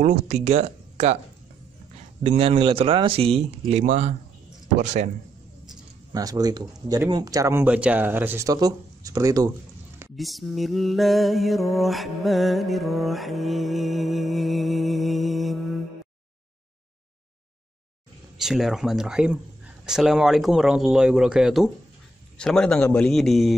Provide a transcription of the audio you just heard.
3K dengan nilai toleransi 5%. Nah, seperti itu. Jadi cara membaca resistor tuh seperti itu. Bismillahirrahmanirrahim. Bismillahirrahmanirrahim. Assalamualaikum warahmatullahi wabarakatuh. Selamat datang kembali di